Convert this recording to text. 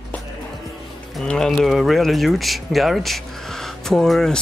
And a really huge garage for